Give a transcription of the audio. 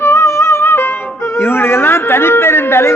இவங்களுக்கெல்லாம் தனிப்பெரும் தலைவர்.